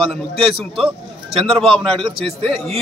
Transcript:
ఉద్దేశంతో చంద్రబాబు నాయుడు గారు చేస్తే ఈ